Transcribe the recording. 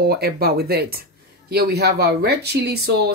Eba with it. Here we have our red chili sauce.